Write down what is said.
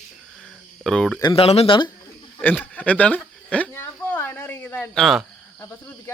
Road എന്താണ്? എന്താണ്? എന്താണ്? ഞാൻ പോവാനിറങ്ങിയതാണ്. അപ്പൊ ശ്രുതിക്ക്.